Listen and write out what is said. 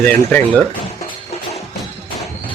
ఇది ఎంట్రింగ్.